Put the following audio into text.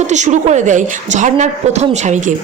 করতে শুরু করে দেয় ঝর্ণার প্রথম স্বামীকে।